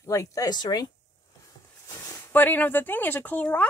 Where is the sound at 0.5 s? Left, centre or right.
Left.